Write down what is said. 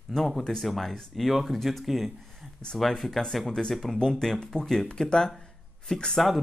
Não aconteceu mais. E eu acredito que isso vai ficar sem acontecer por um bom tempo. Por quê? Porque está fixado.